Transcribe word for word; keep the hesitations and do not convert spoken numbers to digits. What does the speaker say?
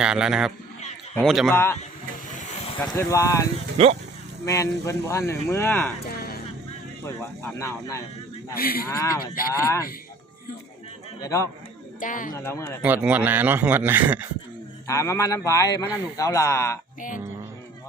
การแล้วนะครับโอ้จะมา ก็คิดว่า เนอะ แม่นเพิ่นบ่ทันได้เมื่อ จ้า เพิ่นว่าอาบน้ำอาบน้ำอาบน้ำอาจารย์จะดอก จ้า เมื่อเราเมื่อ งวดงวดหน้าเนาะงวดหน้า อืมถามมามาน้ำไผมาน้ำลูกสาวหล่า แม่นจ้ะ อืม